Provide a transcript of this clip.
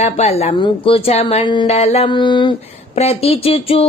ఫలం కుచమండలం ప్రతిచుచు.